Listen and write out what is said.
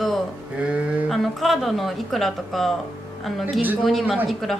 カードのいくらとか、銀行に今いくら。